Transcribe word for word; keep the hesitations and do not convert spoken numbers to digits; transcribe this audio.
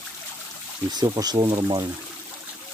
И все пошло нормально.